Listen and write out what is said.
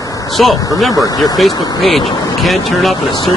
So remember, your Facebook page can turn up in a search.